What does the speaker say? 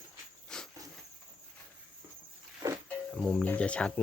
มุมนี้จะชัด